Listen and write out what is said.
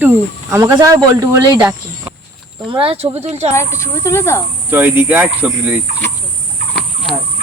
আমাকে সবাই বল্টু বলেই ডাকে। তোমরা ছবি তুলছো, আমার একটা ছবি তুলে দাও। তো এদিকে আজ ছবি তুলে দিচ্ছি।